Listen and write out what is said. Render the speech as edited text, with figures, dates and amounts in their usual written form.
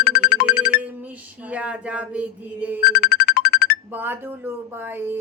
নীরে মিশিয়া যাবে ধীরে, বাদল বায়ে।